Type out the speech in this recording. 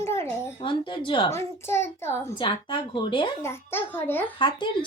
ধরে। অন্তর্জ। অন্তত। যাতা ঘোরে। যাতা ঘরে। হাতের।